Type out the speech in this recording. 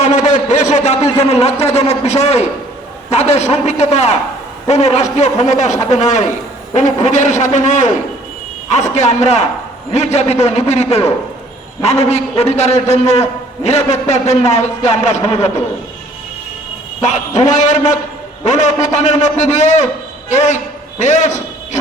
আমাদের দেশ ও জাতির জন্য লজ্জাজনক বিষয়, তাদের সম্পৃক্ততা কোনো রাষ্ট্রীয় ক্ষমতার সাথে নয়, কোনো খুনের সাথে নয়। আজকে আমরা নির্যাতিত, নিপীড়িত, মানবিক অধিকারের জন্য, নিরাপত্তার জন্য আজকে আমরা সমবেত। জুলাইয়ের গণ অভ্যুত্থানের মধ্যে দিয়ে এই দেশ।